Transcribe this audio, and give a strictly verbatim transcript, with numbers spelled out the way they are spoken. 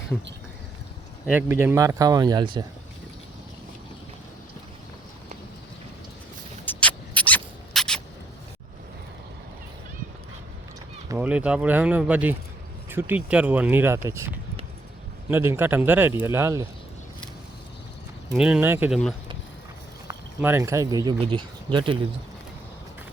એકબીજાને માર ખાવાની હાલશે. ઓલી તો આપણે એમને બધી છૂટી જ ચરવાની નિરાતે છે. નદીના કાંઠામાં ધરાઈ રહી એટલે હાલે. નીણ નાખી દે હમણાં, મારીને ખાઈ ગઈ જો બધી, જટી લીધું.